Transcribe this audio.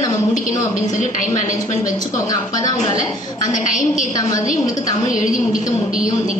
நம்ம முடிக்கணும் அப்படின்னு சொல்லி டைம் மேனேஜ்மெண்ட் வச்சுக்கோங்க. அப்பதான் உங்களால் அந்த டைம்க்கு ஏற்ற மாதிரி உங்களுக்கு தமிழ் எழுதி முடிக்க முடியும்.